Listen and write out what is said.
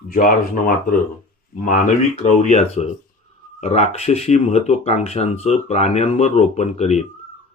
जॉर्जनं मात्र मानवी क्रौर्याचं, राक्षसी महत्त्वाकांक्षांचं प्राण्यांवर रोपण करीत.